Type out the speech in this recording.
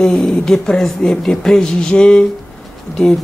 Des préjugés, des